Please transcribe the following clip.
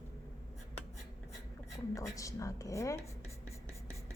조금 더 진하게.